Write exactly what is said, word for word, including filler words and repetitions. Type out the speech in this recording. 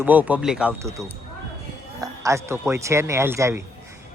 બહુ પબ્લિક આવતું હતું. આજ તો કોઈ છે નહીં, હાલ જાવી.